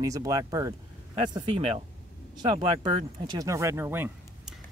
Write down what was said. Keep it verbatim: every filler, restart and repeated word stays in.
He's a black bird. That's the female. She's not a black bird, and she has no red in her wing.